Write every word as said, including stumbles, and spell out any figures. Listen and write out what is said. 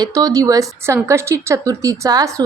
तो दिवस संकष्टी चतुर्थीचा.